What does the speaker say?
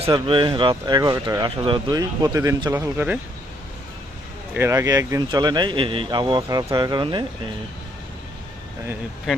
ছাড়বে রাত 11টায়, আসা যাওয়া দুই, প্রতিদিন চলাচল করে। এর আগে একদিন চলে নাই এই আবহাওয়া খারাপ থাকার কারণে। এই।